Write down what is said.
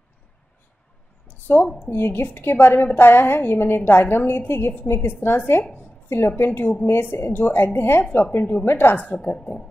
सो ये गिफ्ट के बारे में बताया है। ये मैंने एक डायग्राम ली थी गिफ्ट में किस तरह से फिलोपियन ट्यूब में जो एग है फिलोपियन ट्यूब में ट्रांसफ़र करते हैं।